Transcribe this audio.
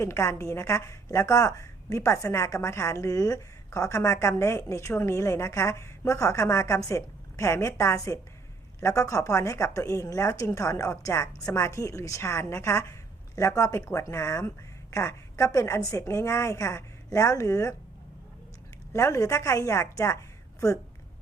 เป็นการดีนะคะ แล้วก็วิปัสสนากรรมฐานหรือขอขมากรรมได้ในช่วงนี้เลยนะคะ เมื่อขอขมากรรมเสร็จ แผ่เมตตาเสร็จ แล้วก็ขอพรให้กับตัวเอง แล้วจึงถอนออกจากสมาธิหรือฌานนะคะ แล้วก็ไปกรวดน้ำค่ะ ก็เป็นอันเสร็จง่าย ๆค่ะ แล้วหรือถ้าใครอยากจะฝึก